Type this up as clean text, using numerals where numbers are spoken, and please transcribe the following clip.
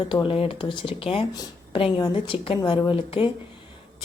தோலை எடுத்து வச்சுருக்கேன். அப்புறம் இங்கே வந்து சிக்கன் வறுவலுக்கு.